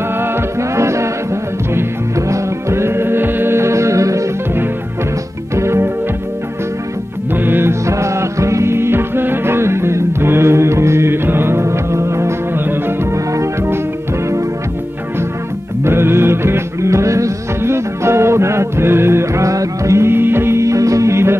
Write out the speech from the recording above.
ኣካላታ ጭቃ ፈረስ ምሳኺ ክዕልል ደልየ ኣነስ። መልክዕ ምስ ልቦና ተዓዲለ።